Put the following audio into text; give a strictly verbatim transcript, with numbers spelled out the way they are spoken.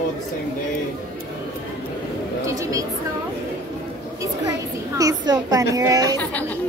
The same day. Did you meet Skull? He's crazy, huh? He's so funny, right?